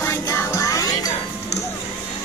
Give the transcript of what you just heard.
Kawan-kawan.